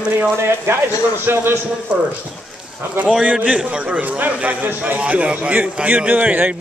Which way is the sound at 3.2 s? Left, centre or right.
Right.